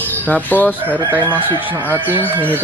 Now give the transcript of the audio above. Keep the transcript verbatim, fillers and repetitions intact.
Tapos, meron tayong mga switch ng ating mini.